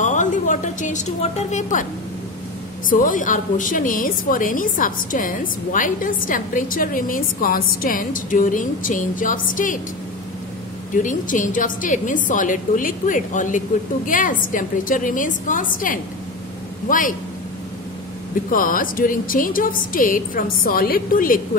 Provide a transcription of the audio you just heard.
All the water changed to water vapor. So our question is, for any substance, why does temperature remains constant during change of state? During change of state means solid to liquid or liquid to gas, temperature remains constant. Why? Because during change of state from solid to liquid,